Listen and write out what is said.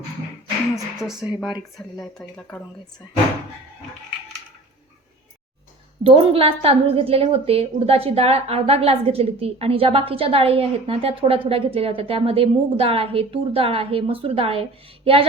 मस्त असं हे बारीक झालेलं आहे, तर याला काढून घ्यायचं आहे. 2 ग्लास तांदूळ घेतलेले होते, उडदाची डाळ अर्धा ग्लास घेतलेली होती आणि ज्या बाकीच्या डाळी आहेत ना त्या थोड्या थोड्या घेतलेल्या होत्या. त्यामध्ये मूग डाळ आहे, तूर डाळ आहे, मसूर डाळ आहे. या ज्या